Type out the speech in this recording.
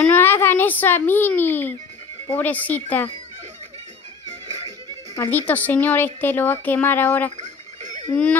No hagan eso a Mini. Pobrecita. Maldito señor este lo va a quemar ahora. No.